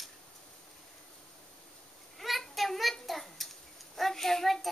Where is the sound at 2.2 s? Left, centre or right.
Centre.